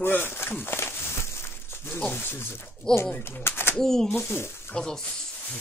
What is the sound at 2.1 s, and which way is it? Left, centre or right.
Speech, left.